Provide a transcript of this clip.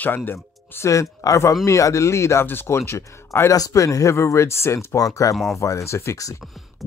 Them. Saying, or for me as the leader of this country, I'd have spend heavy red cents upon crime and violence to fix it.